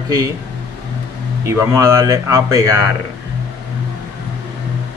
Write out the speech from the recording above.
Aquí y vamos a darle a pegar.